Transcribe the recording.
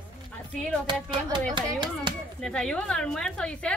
Así, los tres tiempos, desayuno, almuerzo y cena.